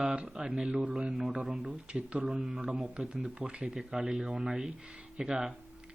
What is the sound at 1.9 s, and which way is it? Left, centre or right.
Speech, right.